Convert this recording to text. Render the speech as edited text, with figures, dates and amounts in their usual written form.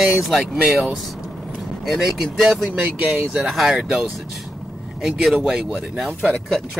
Gains like males, and they can definitely make gains at a higher dosage and get away with it. Now I'm trying to cut and